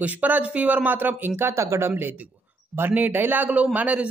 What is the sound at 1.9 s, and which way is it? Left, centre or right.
Speech, right.